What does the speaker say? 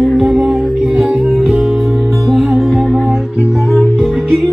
Na mahal kita, mahal na mahal kita.